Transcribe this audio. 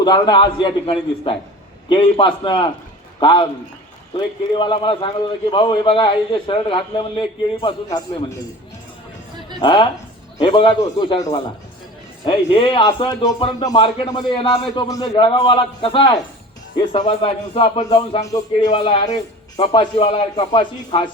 उदाहरणं आज या ठिकाणी दिसत आहे. केळीपासनं का तो एक केळीवाला मला सांगत होता की भाऊ, हे बघा, हे जे शर्ट घातले म्हणले, केळीपासून घातले म्हणले मी. हा, हे बघा, तो तो शर्टवाला. हे असं जोपर्यंत मार्केटमध्ये येणार नाही तोपर्यंत जळगाववाला कसा आहे हे समजणार नाही. नुसतं आपण जाऊन सांगतो केळीवाला आहे, अरे कपाशीवाला आहे, कपाशी खाशी.